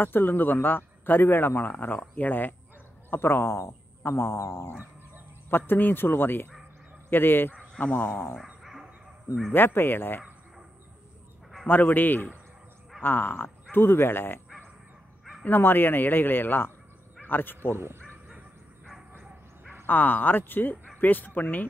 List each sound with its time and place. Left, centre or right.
0.0 s a man's voice: left
3.1 s speech: left
5.7 s a man's voice: left
9.5 s a man's voice: left
11.6 s a man's voice: left
15.4 s a man's voice: left
17.7 s speech: right
19.9 s speech: left